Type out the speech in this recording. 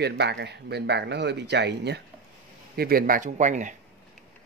Viền bạc này, viền bạc nó hơi bị chảy nhé. Cái viền bạc xung quanh này.